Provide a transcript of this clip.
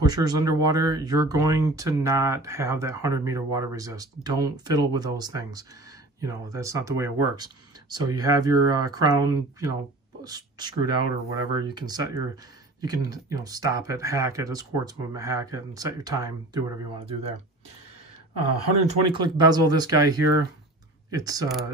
Pushers underwater, you're going to not have that 100-meter water resist. Don't fiddle with those things. You know, that's not the way it works. So you have your crown, you know, screwed out or whatever. You can set your, you can, you know, stop it, hack it, it's quartz movement, hack it, and set your time, do whatever you want to do there. 120 click bezel, this guy here, it's